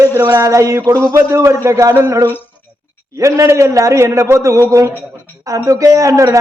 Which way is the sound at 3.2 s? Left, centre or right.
Right.